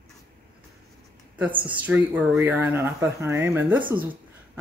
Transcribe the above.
That's the street where we are in Oppenheim, and this is